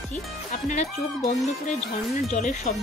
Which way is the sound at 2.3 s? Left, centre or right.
Left.